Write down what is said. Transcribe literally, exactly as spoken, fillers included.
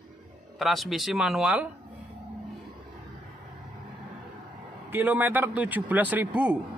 Transmisi manual. Kilometer tujuh belas ribu.